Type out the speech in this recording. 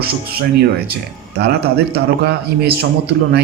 দর্শক শ্রেণী রয়েছে। তারা তাদের তারকা ইমেজ সমতুল্য।